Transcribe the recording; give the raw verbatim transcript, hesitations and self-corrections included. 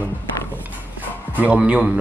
Ini omnium.